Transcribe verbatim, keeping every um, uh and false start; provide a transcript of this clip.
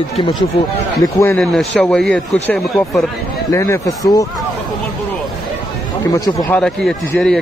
كما تشوفوا الكوانن، الشوايات، كل شيء متوفر لهنا في السوق. كما تشوفوا حركية تجارية.